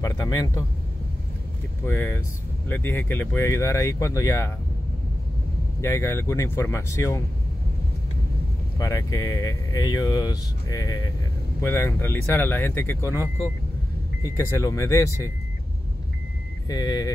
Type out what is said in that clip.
Apartamento. Y pues les dije que les voy a ayudar ahí cuando ya haya alguna información para que ellos puedan realizar a la gente que conozco y que se lo merece.